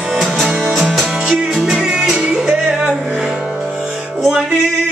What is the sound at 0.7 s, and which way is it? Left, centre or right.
Music, centre.